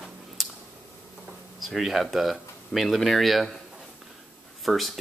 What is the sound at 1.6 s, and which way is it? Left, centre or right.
Speech, centre.